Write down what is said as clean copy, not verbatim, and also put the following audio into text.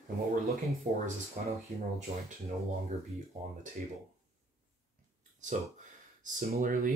And what we're looking for is this glenohumeral joint to no longer be on the table. So similarly,